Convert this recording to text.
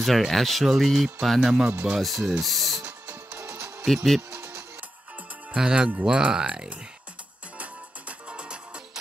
These are actually Panama buses. Beep beep. Paraguay.